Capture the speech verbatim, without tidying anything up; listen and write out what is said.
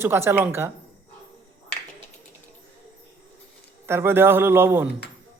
কাঁচা লঙ্কা, তারপরে দেওয়া হলো লবণ।